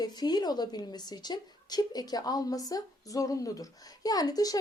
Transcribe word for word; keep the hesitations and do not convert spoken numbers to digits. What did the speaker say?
Fiil olabilmesi için kip eki alması zorunludur. Yani dışarı